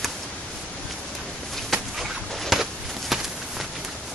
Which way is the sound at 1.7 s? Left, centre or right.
Centre.